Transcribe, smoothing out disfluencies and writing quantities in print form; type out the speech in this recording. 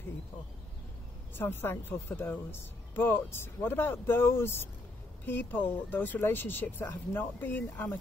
people. So I'm thankful for those. But what about those people, those relationships that have not been